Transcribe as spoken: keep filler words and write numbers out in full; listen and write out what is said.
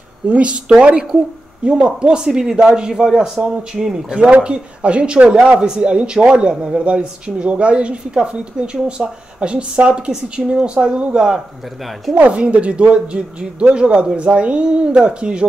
Um histórico e uma possibilidade de variação no time, que é o que a gente olhava, esse, a gente olha, na verdade, esse time jogar e a gente fica aflito porque a gente não sabe, a gente sabe que esse time não sai do lugar. Verdade. Com a vinda de, do, de, de dois jogadores, ainda que